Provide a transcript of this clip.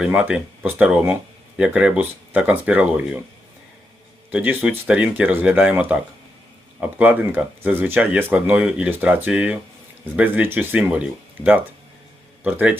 Сприймати по-старому, як ребус та конспірологію. Тоді суть сторінки розглядаємо так. Обкладинка зазвичай є складною ілюстрацією з безліччю символів, дат, портретів.